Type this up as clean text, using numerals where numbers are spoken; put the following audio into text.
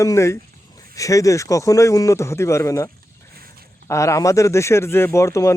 নেই, সেই দেশ কখনোই উন্নত হতে পারবে না। আর আমাদের দেশের যে বর্তমান।